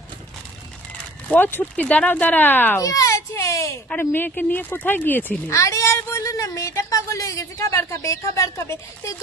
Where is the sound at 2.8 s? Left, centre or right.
Left.